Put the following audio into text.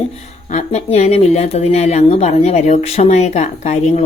ആത്മജ്ഞാനമില്ലാത്തതിനാൽ അങ്ങ് പറഞ്ഞ പരോക്ഷമായ കാര്യങ്ങൾ.